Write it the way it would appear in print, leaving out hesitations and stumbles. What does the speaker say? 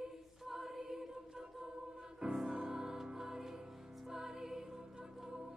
Sparì d'un tratto una casa, sparì d'un tratto.